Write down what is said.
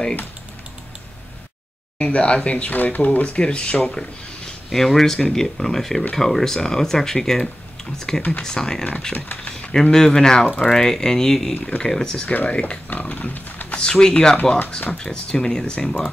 Like that I think is really cool. Let's get a shulker, and we're just gonna get one of my favorite colors. Let's get like a cyan actually. You're moving out, all right? And you okay? Let's just get like sweet. You got blocks. Actually, it's too many of the same block.